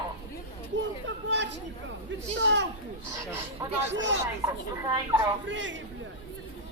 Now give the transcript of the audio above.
Кум Табачника! Відставку! Будь ласка, тихенько, тихенько. Риги, блядь!